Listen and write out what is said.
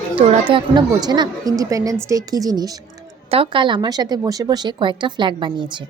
তোরা তো এখনো বোঝে না ইন্ডিপেন্ডেন্স ডে কী জিনিস, তাও কাল আমার সাথে বসে বসে কয়েকটা ফ্ল্যাগ বানিয়েছে।